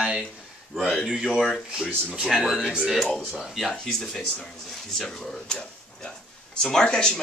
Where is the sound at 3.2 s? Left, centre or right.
Centre.